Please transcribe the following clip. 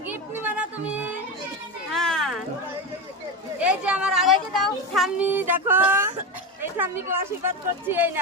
Gift নিবা না তুমি? হ্যাঁ, এই যে আমার আগে দাও ঠাম্মি, দেখো এই ঠাম্মিকে আশীর্বাদ করছি। এই।